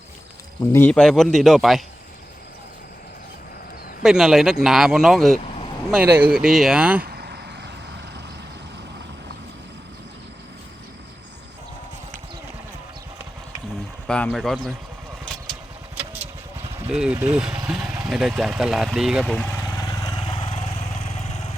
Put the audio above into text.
มันหนีไปพ้นตีโดไป เป็นอะไรนักหนาพอน้องเออไม่ได้เออดีฮะ ป้ามไปก่อนไป ดื้อดื้อ ไม่ได้จ่ายตลาดดีครับผม